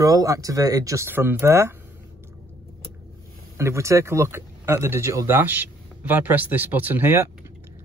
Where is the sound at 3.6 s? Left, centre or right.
Centre.